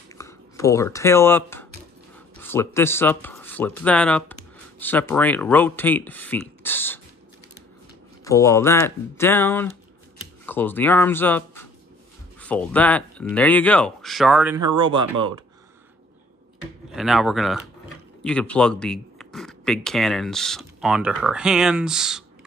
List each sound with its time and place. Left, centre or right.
0.1 s speech: centre
8.2 s speech: centre
16.9 s speech: centre